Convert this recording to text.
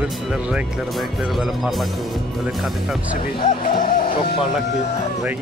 Görüntüleri, renkleri böyle parlak, böyle kadifemsi bir çok parlak bir renk.